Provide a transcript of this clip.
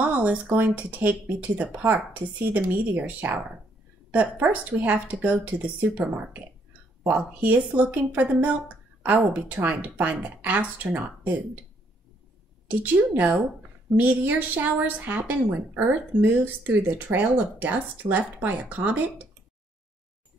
Jamal is going to take me to the park to see the meteor shower, but first we have to go to the supermarket. While he is looking for the milk, I will be trying to find the astronaut food. Did you know meteor showers happen when Earth moves through the trail of dust left by a comet?